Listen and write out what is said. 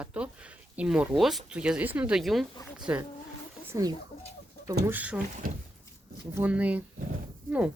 І мороз, то я, звісно, даю це сніг. Тому що вони, ну,